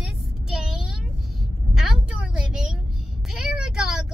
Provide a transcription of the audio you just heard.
Sustain, outdoor living, Paragoggles.